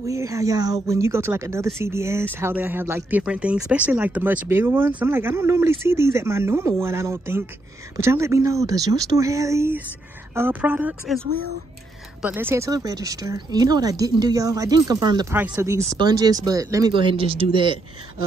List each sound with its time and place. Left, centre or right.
0.0 s a woman's voice: centre